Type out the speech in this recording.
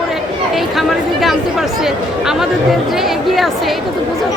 করে এই খামারিদেরকে আনতে পারছে, আমাদের দেশ যে এগিয়ে আছে এটা তো বোঝা।